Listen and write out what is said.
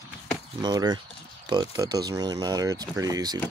motor, but that doesn't really matter. It's pretty easy to